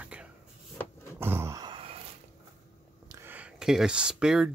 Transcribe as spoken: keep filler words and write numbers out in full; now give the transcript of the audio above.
Okay, I spared